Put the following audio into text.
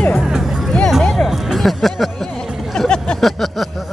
Yeah, better. Yeah.